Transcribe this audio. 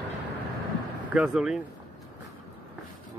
Gasoline.